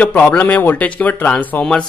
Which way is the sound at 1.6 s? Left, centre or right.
Centre.